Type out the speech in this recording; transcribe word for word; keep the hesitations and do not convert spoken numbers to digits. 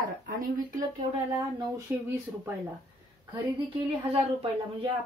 आणि विकलं केवढ्याला? नऊशे वीस रुपयाला. खरेदी केली हजार रुपयाला, म्हणजे.